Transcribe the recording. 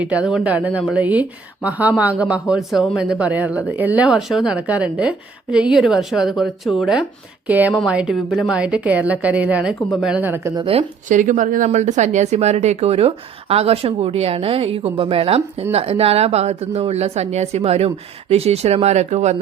അതുകൊണ്ടാണ് നമ്മൾ ഈ മഹാമാഘ മഹോത്സവം എന്ന് പറയാറുള്ളത്. എല്ലാ വർഷവും നടക്കാറുണ്ട്. പക്ഷേ ഈ ഒരു വർഷം അത് കുറച്ചുകൂടെ കേമമായിട്ട് വിപുലമായിട്ട് കേരളക്കരയിലാണ് കുംഭമേള നടക്കുന്നത്. ശരിക്കും പറഞ്ഞാൽ നമ്മളുടെ സന്യാസിമാരുടെയൊക്കെ ഒരു ആഘോഷം കൂടിയാണ് ഈ കുംഭമേള. നാനാ ഭാഗത്തു നിന്നുള്ള സന്യാസിമാരും ഋഷീശ്വരന്മാരൊക്കെ വന്ന്.